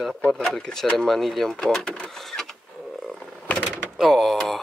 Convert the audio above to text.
La porta perché c'è le maniglie un po'. Oh.